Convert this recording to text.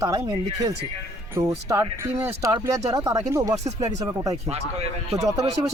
তারাই মেনলি খেলছে। তো স্টার টিমে স্টার প্লেয়ার যারা, তারা কিন্তু ওভারসিজ প্লেয়ার হিসেবে কোটায় খেলছে। তো যত বেশি বেশি